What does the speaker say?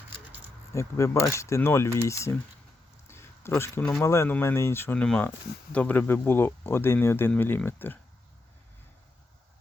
Як ви бачите, 0,8. Трошки воно мале, але в мене іншого нема. Добре би було 1,1 мм.